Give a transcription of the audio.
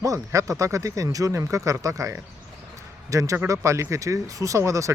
मग ह्या तथाकथित NGO नेमकं करता काय आहेत, ज्यांच्याकडं पालिकेची सुसंवादासाठी?